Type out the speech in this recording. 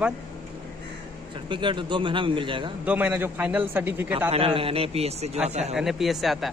बाद सर्टिफिकेट 2 महीना में मिल जाएगा। 2 महीना जो फाइनल सर्टिफिकेट आता है NAPS से जो आता है, NAPS से आता है।